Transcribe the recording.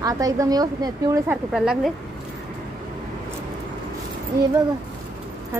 आता एकदम व्यवस्थित नाही, पिवळे सारखे पडायला लागले. हे बघा. हा.